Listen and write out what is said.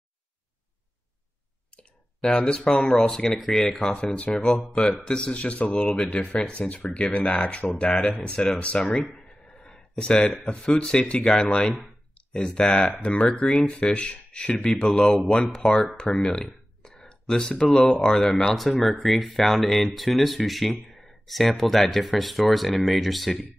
Now in this problem, we're also going to create a confidence interval, but this is just a little bit different since we're given the actual data instead of a summary. It said a food safety guideline is that the mercury in fish should be below 1 part per million. Listed below are the amounts of mercury found in tuna sushi sampled at different stores in a major city.